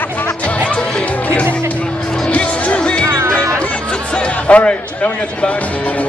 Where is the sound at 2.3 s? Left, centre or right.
Left.